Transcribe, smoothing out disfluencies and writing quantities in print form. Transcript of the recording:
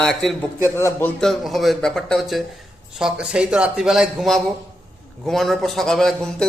Actually বক্তৃতাটা বলতে হবে, ব্যাপারটা হচ্ছে সেই তো রাত্রিবেলায় ঘুমাবো, ঘুমানোর পর সকালবেলায় ঘুম থেকে।